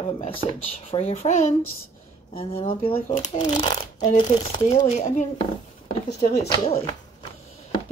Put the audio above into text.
A message for your friends. And then I'll be like, okay. And if it's daily, I mean, if it's daily, it's daily.